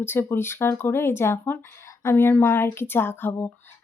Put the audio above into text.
মুছে পরিষ্কার করে এই যে এখন আমি আর মা আর কি চা খাবো।